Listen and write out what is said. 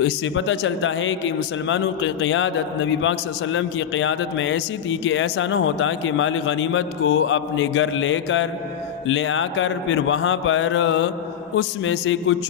तो इससे पता चलता है कि मुसलमानों की क़यादत नबी पाक सल्लल्लाहु अलैहि वसल्लम की क़यादत में ऐसी थी कि ऐसा न होता कि माल गनीमत को अपने घर ले आकर फिर वहाँ पर उसमें से कुछ।